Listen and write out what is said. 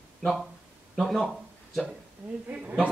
Knock, knock, knock. Knock.